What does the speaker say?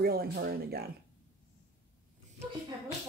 Reeling her in again. Okay, Pepper, let's